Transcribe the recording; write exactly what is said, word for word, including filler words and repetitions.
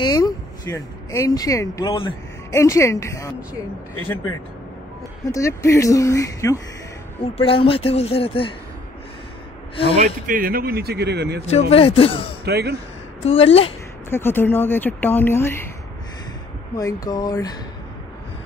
Ancient. Ancient. पूरा बोल दे। Ancient. Ancient. Asian paint. मैं तुझे पीट दूंगी। क्यों? ऊटपटांग बातें बोलता रहता है। हवा इतनी तेज है ना, कोई नीचे गिरेगा नहीं। चुप रह तू। ट्राई कर। तू कर ले। क्या खतरनाक है चट्टान यार। My God.